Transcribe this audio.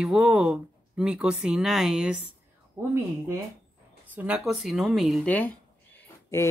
Mi cocina es humilde, es una cocina humilde.